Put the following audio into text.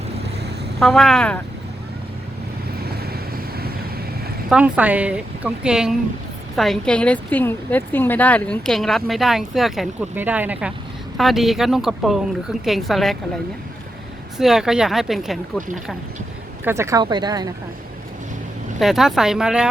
เพราะว่า ต้องใส่กางเกงใส่กางเกงเลสซิ่งเลสซิ่งไม่ได้หรือกางเกงรัดไม่ได้เสื้อแขนกุดไม่ได้นะคะ ถ้าดีก็นุ่งกระโปรงหรือกางเกงสแลกอะไรเนี้ย เสื้อก็อย่าให้เป็นแขนกุดนะคะ ก็จะเข้าไปได้นะคะ แต่ถ้าใส่มาแล้ว